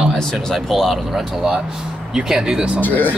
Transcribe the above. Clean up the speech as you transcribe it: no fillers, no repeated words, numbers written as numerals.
As soon as I pull out of the rental lot, you can't do this on this.